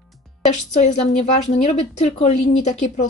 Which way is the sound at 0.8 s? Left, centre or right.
Left.